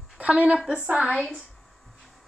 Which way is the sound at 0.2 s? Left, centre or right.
Right.